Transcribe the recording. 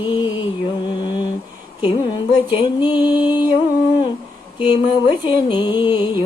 కిం వచనీయం కిమవచనీయం.